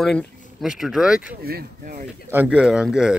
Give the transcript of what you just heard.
Morning, Mr. Drake. Hey man, how are you? I'm good, I'm good.